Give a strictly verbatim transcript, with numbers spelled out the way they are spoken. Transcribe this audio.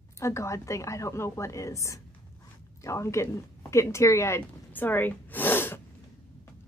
a God thing, I don't know what is. Y'all, I'm getting, getting teary-eyed. Sorry.